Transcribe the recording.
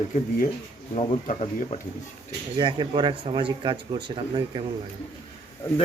দিয়ে নগদ টাকা দিয়ে পাঠিয়ে দিচ্ছি। এই যে একের পর এক সামাজিক কাজ করছেন, আপনাকে কেমন লাগে?